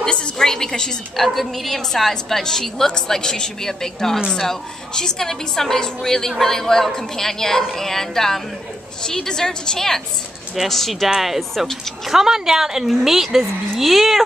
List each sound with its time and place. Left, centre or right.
0.0 s a woman's voice: centre
1.1 s a woman's voice: centre
12.1 s a woman's voice: centre